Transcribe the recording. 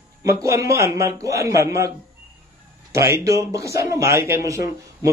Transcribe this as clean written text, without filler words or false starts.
Magkuan man, mag traidor, baka sa ano, maayo kay mo.